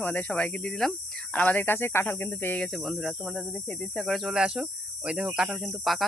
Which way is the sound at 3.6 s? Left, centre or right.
Centre.